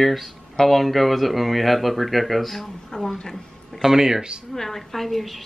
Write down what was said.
Years. How long ago was it when we had leopard geckos? Oh, a long time. Like, How many years? I don't know, like 5 years or